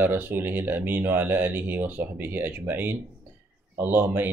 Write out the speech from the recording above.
Rasulihil amin wa ala alihi wa sahbihi ajma'in. Allahumma.